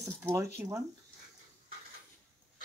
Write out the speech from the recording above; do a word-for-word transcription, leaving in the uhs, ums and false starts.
A blokey one.